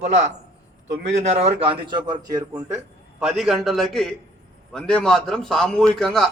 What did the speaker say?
9:30 వరకు గాంధీ చౌక్ వరకు చేరుకుంటే 10 గంటలకి వందే మాతరం సామూహికంగా.